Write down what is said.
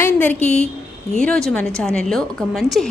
అందరికీ ఈరోజు మన ఛానల్లో ఒక మంచి